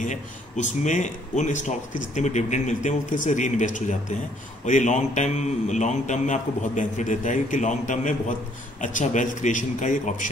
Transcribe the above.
है, उसमें उन स्टॉक्स के जितने भी डिविडेंड मिलते हैं वो फिर से री इन्वेस्ट हो जाते हैं और ये लॉन्ग टर्म में आपको बहुत बेनिफिट देता है, क्योंकि लॉन्ग टर्म में बहुत अच्छा वेल्थ क्रिएशन का एक ऑप्शन।